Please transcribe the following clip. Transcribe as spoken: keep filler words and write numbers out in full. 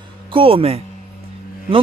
Come? Non